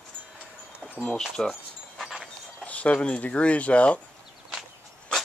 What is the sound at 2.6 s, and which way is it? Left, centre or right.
Speech, left.